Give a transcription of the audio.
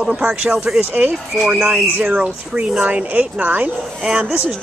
Baldwin Park Shelter is A4903989, and this is